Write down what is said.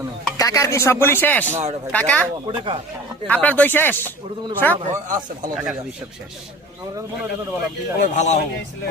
কাকার কি সবগুলি শেষ? কাকা, আপনার দই শেষ সব? আছে ভালো। কাকার দই সব শেষ। ভালো।